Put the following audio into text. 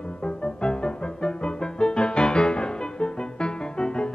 (no speech)